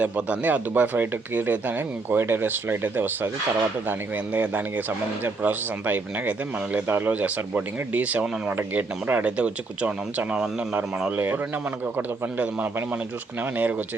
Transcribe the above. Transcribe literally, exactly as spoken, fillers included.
అయిపోతుంది. ఆ Dubai flight clear అయితే Kuwait Airways flight అయితే వస్తుంది. తర్వాత దానికి ఏంది, దానికి సంబంధించిన ప్రాసెస్ అంతా అయిపోయినాక అయితే మనల్ని అయితే అలో చేస్తారు boating. D seven అనమాట గేట్ నెంబర్. ఆడైతే వచ్చి కూర్చోన్నాం. చాలా మంది ఉన్నారు మన వాళ్ళు. ఎవరున్నా మనకు ఒకరితో పని లేదు, మన పని మనం చూసుకున్నామా నేరుగా వచ్చి.